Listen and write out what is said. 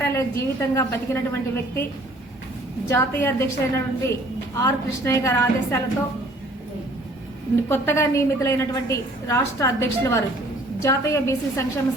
జీవితంగా బతికినటువంటి వ్యక్తి, జాతీయ అధ్యక్షులైనటువంటి are Krishnaiah గారి ఆదేశాలతో కొత్తగా నియమితులైనటువంటి రాష్ట్ర అధ్యక్షుల వారు జాతీయ బీసీ సంక్షేమ.